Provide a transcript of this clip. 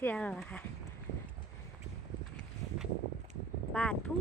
เทื่อแล้วล่ะค่ะ บ้านภู